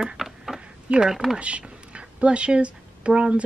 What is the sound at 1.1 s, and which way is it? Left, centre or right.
Speech, centre.